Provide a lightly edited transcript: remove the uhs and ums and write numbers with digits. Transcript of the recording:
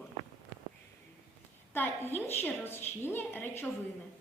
Та інші розчинні речовини.